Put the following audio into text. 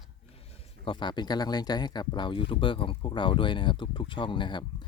ก็ฝากเป็นกำลังแรงใจให้กับเรายูทูบเบอร์ของพวกเราด้วยนะครับ ทุกๆ ช่องนะครับ